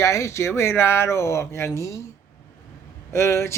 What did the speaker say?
อย่าให้เสียเวลาหรอกอย่างนี้ เออ